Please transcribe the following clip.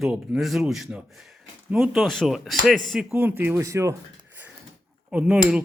Незручно. Ну то що, 6 секунд і ось одною рукою.